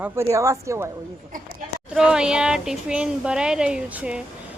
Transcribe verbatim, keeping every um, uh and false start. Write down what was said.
ફરી અવાજ કેવો આવ્યો ઈ તો. મિત્રો, અહીંયા ટિફિન ભરાઈ રહ્યું છે.